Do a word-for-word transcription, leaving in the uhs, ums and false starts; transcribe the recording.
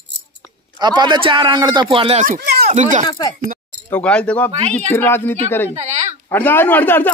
अब पता चार आंगड़ तक पुआले आंसू रुक जा। तो गाइस देखो अब जीजी फिर राजनीति करेगी। हट जा हट जा हट जा।